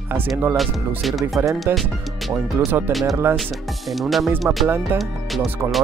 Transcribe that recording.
haciéndolas lucir diferentes o incluso tenerlas en una misma planta, los colores.